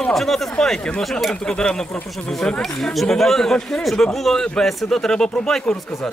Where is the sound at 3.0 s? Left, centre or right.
Centre.